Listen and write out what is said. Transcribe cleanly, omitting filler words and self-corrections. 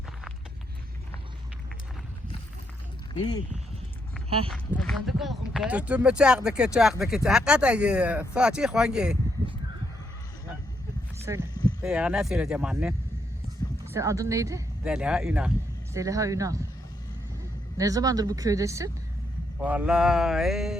İyi. Tuttum mu çaktık çaktık. Hakikaten saçı hangi? Söyle. Ya ne söyleyeceğim anne? Sen adın neydi? Zeliha Ünal. Zeliha Ünal. Ne zamandır bu köydesin? Vallahi.